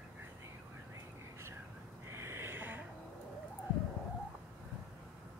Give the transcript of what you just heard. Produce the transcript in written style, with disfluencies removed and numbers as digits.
Really, really.